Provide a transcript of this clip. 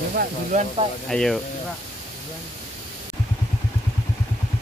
Pak, duluan Pak. Ayo. Pak.